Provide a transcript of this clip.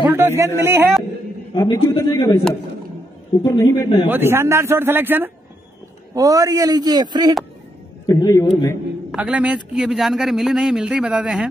Full toss गेंद मिली है। आप नीचे उतर जाएगा भाई साहब, ऊपर नहीं बैठना है। बहुत ही शानदार शॉट सिलेक्शन। और ये लीजिए फ्री हिट पहले ओवर में। अगले मैच की अभी जानकारी मिली नहीं, मिलते ही बताते हैं।